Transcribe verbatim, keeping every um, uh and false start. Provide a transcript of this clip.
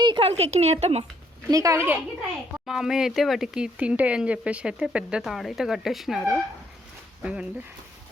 ఈ కాలుకి ఎక్కినాయి అత్తమ్మ, నీ కాలుకే. మా అమ్మాయి అయితే వాటికి తింటే అని చెప్పేసి అయితే పెద్ద తాడైతే కట్టేసినారు. ఇదిగోండి.